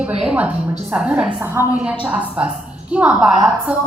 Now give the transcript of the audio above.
वेळेमध्ये, म्हणजे साधारण 6 महिन्याच्या आसपास किंवा बाळाचं